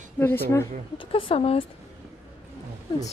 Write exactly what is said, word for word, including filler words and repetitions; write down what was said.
Byliśmy. No, taka sama jest.